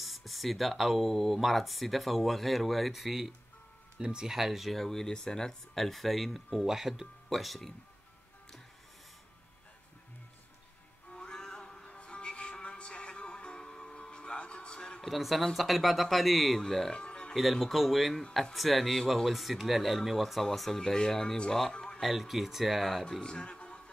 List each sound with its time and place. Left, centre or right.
0.0 s speech: centre
4.0 s speech: centre
4.4 s speech: centre
11.1 s music: centre
15.0 s speech: centre
16.9 s music: centre
17.3 s speech: centre
22.0 s speech: centre